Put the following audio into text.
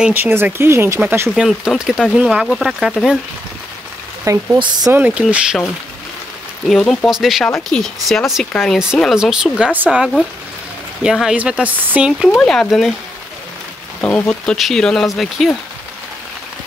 Sementinhas aqui, gente, mas tá chovendo tanto que tá vindo água pra cá, tá vendo? Tá empoçando aqui no chão. E eu não posso deixar ela aqui. Se elas ficarem assim, elas vão sugar essa água e a raiz vai estar sempre molhada, né? Então eu tô tirando elas daqui, ó.